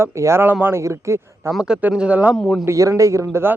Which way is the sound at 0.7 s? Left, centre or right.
Right.